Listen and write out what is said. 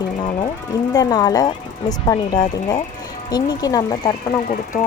அப்படின்னாலும் இந்த நாளை மிஸ் பண்ணிடாதீங்க. இன்றைக்கி நம்ம தர்ப்பணம் கொடுத்தோம்.